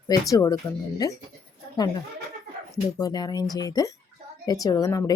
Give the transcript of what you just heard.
വെച്ച് കൊടുക്കുന്നുണ്ട്. കണ്ടോ, ഇതുപോലെ അറേഞ്ച് ചെയ്ത് വെച്ച് കൊടുക്കും. നമ്മുടെ.